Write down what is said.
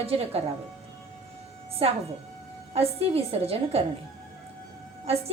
वज्र करावे. सहावं, अस्थि विसर्जन करणे. अस्थि.